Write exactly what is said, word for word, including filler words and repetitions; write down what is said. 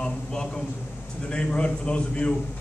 Um, welcome to the neighborhood. For those of you